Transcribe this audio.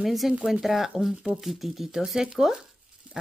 También se encuentra un poquitito seco.